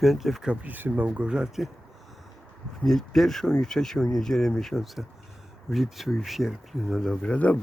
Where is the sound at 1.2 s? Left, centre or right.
Centre.